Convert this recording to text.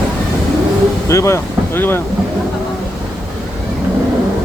여기 봐요. 여기 봐요.